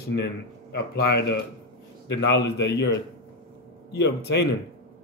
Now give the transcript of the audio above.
And apply the knowledge that you're obtaining.